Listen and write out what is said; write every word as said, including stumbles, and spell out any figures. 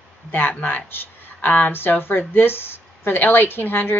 that much. Um, so for this, for the L eighteen hundred,